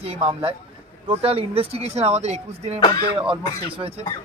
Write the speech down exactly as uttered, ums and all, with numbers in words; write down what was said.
এই মামলায় total investigation আমাদের একুশ দিনের মধ্যে অলমোস্ট শেষ হয়েছে।